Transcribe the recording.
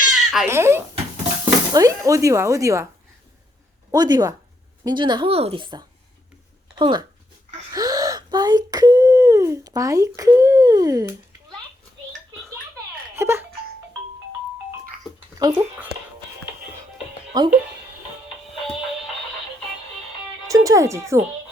아이고. 어이? 어디 와? 어디 와? 어디 와? 민준아, 형아 어디 있어? 형아. 마이크! 마이크! 해봐. 아이고. 아이고. 춤춰야지, 수호.